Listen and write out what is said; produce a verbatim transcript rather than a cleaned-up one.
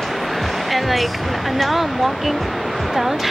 And like now I'm walking downtown.